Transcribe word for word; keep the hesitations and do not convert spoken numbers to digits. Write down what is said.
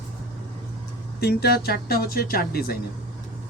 তিনটা চারটা হচ্ছে চার ডিজাইনের।